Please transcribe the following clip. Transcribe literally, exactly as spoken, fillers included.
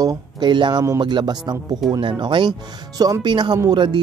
Kailangan mo maglabas ng puhunan, okay? So, ang pinakamura dito